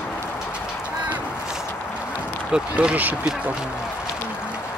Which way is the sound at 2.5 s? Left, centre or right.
Centre.